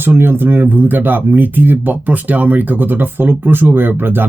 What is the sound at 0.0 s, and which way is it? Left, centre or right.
Speech, right.